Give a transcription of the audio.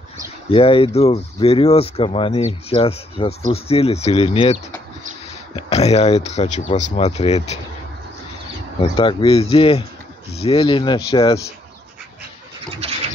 Я иду к березкам, они сейчас распустились или нет. Я это хочу посмотреть. Вот так везде зелено сейчас.